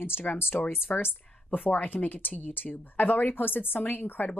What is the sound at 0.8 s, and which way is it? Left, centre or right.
Speech, left.